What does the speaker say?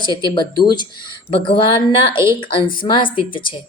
છે તે બધું જ ભગવાનના એક અંશમાં સ્થિત છે.